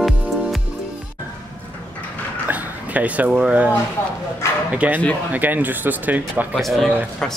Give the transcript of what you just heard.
Okay, so we're again, just us two back at